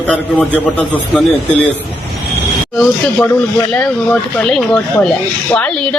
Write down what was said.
కార్యక్రమం చేపట్టాల్సి వస్తుందని తెలియజేస్తుంది. ఊరికి గొడుగులు పోలే, ఇంకోటి పోలే, ఇంకోటి పోలే. వాళ్ళు ఈడ.